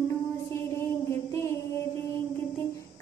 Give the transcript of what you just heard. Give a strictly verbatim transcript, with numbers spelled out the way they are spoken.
से रेंगते रेंगते।